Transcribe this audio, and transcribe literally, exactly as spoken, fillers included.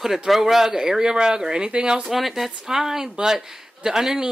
Put a throw rug, an area rug, or anything else on it, that's fine. But the underneath.